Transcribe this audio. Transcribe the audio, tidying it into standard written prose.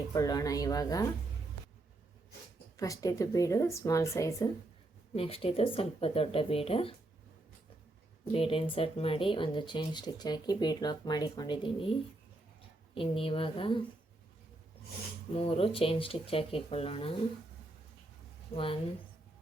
ಕೊಳ್ಳೋಣ ಇವಾಗ. ಫಸ್ಟ್ ಇದು ಬೀಡು small size, next ಇದು ಸ್ವಲ್ಪ ದೊಡ್ಡ ಬೀಡು. ಬೀಡ್ ಇನ್ಸರ್ಟ್ ಮಾಡಿ ಒಂದು ಚೈನ್ ಸ್ಟಿಚ್ ಹಾಕಿ ಬೀಡ್ ಲಾಕ್ ಮಾಡಿಕೊಂಡಿದ್ದೀನಿ. ಇನ್ನು ಇವಾಗ ಮೂರು ಚೈನ್ ಸ್ಟಿಚ್ ಹಾಕಿಕೊಳ್ಳೋಣ. 1.